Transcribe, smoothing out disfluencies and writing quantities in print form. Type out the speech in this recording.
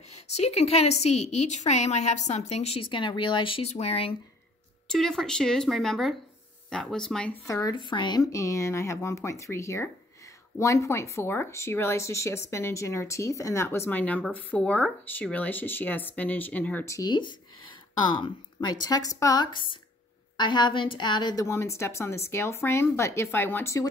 So you can kind of see each frame I have something. She's going to realize she's wearing two different shoes. Remember, that was my third frame, and I have 1.3 here. 1.4, she realizes she has spinach in her teeth, and that was my number 4. She realizes she has spinach in her teeth. My text box, I haven't added the woman steps on the scale frame, but if I want to,